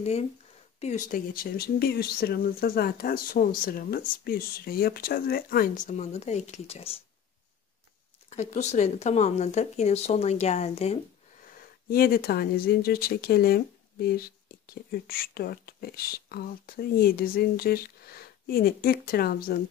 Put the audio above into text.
Bir üste geçelim. Şimdi bir üst sıramızda zaten son sıramız. Bir üst sırayı yapacağız ve aynı zamanda da ekleyeceğiz. Evet, bu sırayı da tamamladık. Yine sona geldim. 7 tane zincir çekelim. 1, 2, 3, 4, 5, 6, 7 zincir. Yine ilk trabzanın